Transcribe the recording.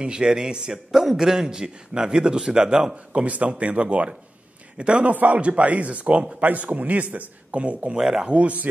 Ingerência tão grande na vida do cidadão como estão tendo agora. Então eu não falo de países como países comunistas, como era a Rússia.